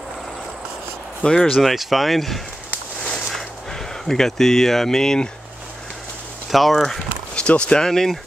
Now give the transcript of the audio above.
Well, here's a nice find. We got the main tower still standing.